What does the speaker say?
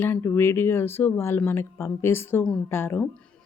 ఇలాంటి వీడియోస్ వాళ్ళు మనకి పంపిస్తూ ఉంటారు.